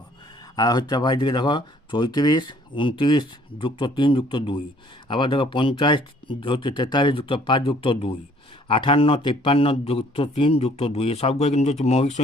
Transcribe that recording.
আর হচ্ছে আবার এদিকে দেখো 34 29 যুক্ত 3 যুক্ত 2। আবার দেখো 50 হচ্ছে 43 যুক্ত 5 যুক্ত 2, 58 53 যুক্ত 3 যুক্ত 2। এসবগুলো কিন্তু হচ্ছে মৌলিক।